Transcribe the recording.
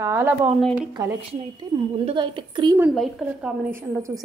చాలా బాగున్నాయండి కలెక్షన్ అయితే. ముందుగా అయితే cream and white colour కాంబినేషన్లో చూసే.